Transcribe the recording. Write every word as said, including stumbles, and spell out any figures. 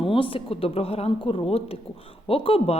Носику, доброго ранку, ротику, око.